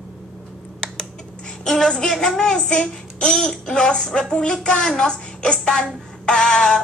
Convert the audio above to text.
Y los vietnameses y los republicanos están